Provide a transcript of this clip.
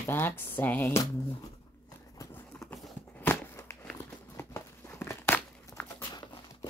Vaccine.